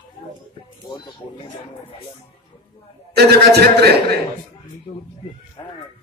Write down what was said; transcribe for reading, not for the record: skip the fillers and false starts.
ये जगह क्षेत्र है।